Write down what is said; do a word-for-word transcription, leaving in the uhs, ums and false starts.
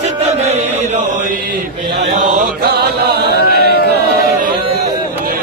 नहीं रोई पिया औखा लाने।